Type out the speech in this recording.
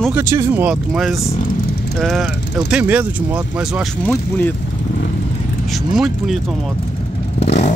Nunca tive moto, mas eu tenho medo de moto, mas eu acho muito bonito. Acho muito bonito uma moto.